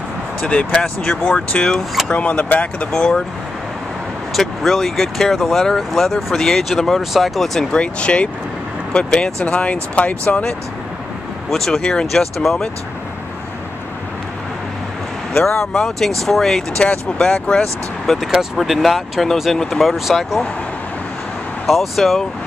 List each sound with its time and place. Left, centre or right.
0.4 s speech: centre
2.9 s speech: centre
4.3 s speech: centre
7.7 s speech: centre
11.5 s speech: centre
15.7 s speech: centre
18.1 s speech: centre
21.6 s speech: centre